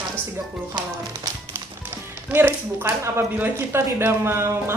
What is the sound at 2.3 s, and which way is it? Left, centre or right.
Speech, right.